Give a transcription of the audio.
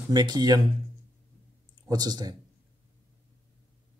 Mickey and what's his name?